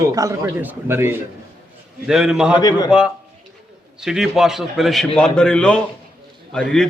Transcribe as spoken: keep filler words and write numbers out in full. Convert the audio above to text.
మరి దేవుని మహాకృప, city pastors fellowship ఆధ్వర్యంలో మరి.